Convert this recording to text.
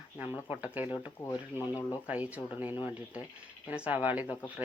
നമ്മൾ കൊട്ടക്കയിലോട്ട് കോരിടണമെന്നുള്ളൂ, കൈ ചൂടുന്നതിന് വേണ്ടിയിട്ട്. പിന്നെ സവാള ഇതൊക്കെ ഫ്രൈ.